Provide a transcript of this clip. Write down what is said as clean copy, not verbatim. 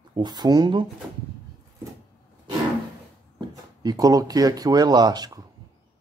O fundo. E coloquei aqui o elástico.